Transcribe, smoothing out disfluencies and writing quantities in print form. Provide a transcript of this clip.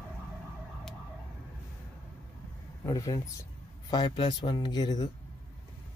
ನೋಡಿ friends, 5+1 gear ಇದು.